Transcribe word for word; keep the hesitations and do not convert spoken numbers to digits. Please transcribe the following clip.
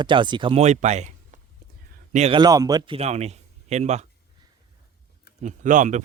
เจ้าสิขโมยไป เนี่ยก็ล้อมเบิดพี่น้องนี่ เห็นบ่ อืมล้อมไป